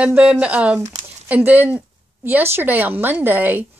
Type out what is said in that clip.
And then yesterday on Monday,